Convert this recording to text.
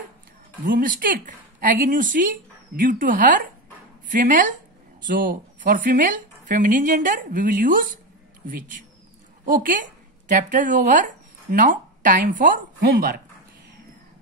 Broomstick. Again you see, due to her female, so for female, feminine gender, we will use which. Okay, chapter is over. Now time for homework.